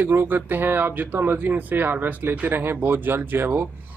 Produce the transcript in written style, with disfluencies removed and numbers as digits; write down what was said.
Grow करते हैं। आप जितना मर्जी इनसे हार्वेस्ट लेते रहें, बहुत जल्द जो है वो।